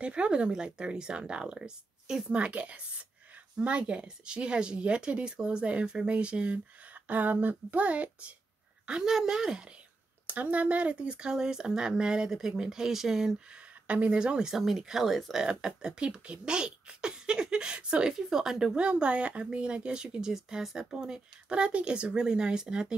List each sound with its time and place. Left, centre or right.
0.0 s speech: right
2.3 s speech: right
7.1 s a woman's voice: right; by 9.7 s centre
10.2 s speech: right; by 13.4 s centre
13.8 s speech: right
14.5 s speech: centre
15.4 s speech: centre
18.7 s speech: right